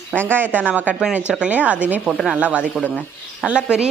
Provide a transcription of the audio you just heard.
வெங்காயத்தை நம்ம கட் பண்ணி வச்சுருக்கோம் இல்லையா, அதையுமே போட்டு நல்லா வதக்கி விடுங்க. நல்லா பெரிய.